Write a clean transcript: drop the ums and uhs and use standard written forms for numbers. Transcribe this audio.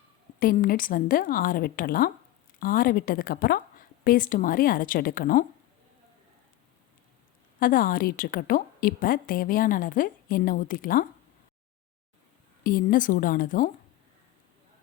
10 minutes வந்து ஆற விட்டுறலாம். ஆற விட்டதுக்கப்புறம் பேஸ்ட்டு மாதிரி அரைச்சி எடுக்கணும். அது ஆறிட்டுருக்கட்டும். இப்போ தேவையான அளவு எண்ணெய் ஊற்றிக்கலாம். எண்ணெய் சூடானதும்.